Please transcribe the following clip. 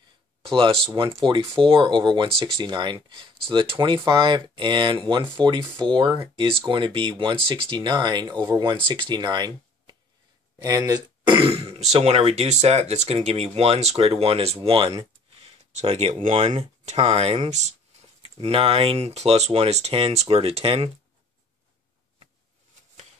plus 144 over 169. So the 25 and 144 is going to be 169 over 169. And so when I reduce that, that's going to give me 1 squared to 1 is 1. So I get 1 times 9 plus 1 is 10, square root of 10.